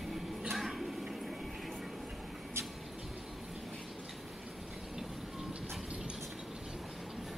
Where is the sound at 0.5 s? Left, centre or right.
Centre.